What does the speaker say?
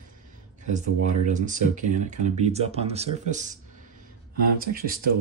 because the water doesn't soak in, it kind of beads up on the surface. It's actually still